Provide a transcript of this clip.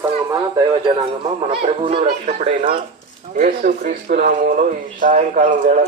సంగమా, దైవ జనాంగమా, మన ప్రభువును రక్షకుడైన యేసు క్రీస్తు నామములో ఈ సాయంకాలం వేళ.